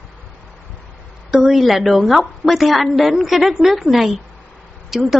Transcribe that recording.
Tôi là đồ ngốc mới theo anh đến cái đất nước này. Chúng tôi.